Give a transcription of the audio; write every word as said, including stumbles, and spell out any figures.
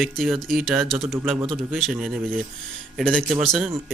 ব্যক্তিগত ইটা যতটুকু লাগবে ততটুকুই সে নিয়ে নেবে। যে এটা দেখতে পাচ্ছেন।